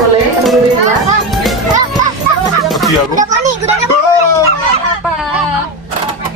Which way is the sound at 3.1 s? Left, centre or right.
Right.